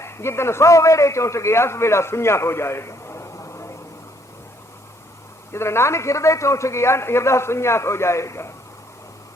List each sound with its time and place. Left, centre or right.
0.0 s a man's voice: left
5.5 s a man's voice: left